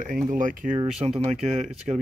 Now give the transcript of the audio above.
Angle like here or something like that. It's got to be.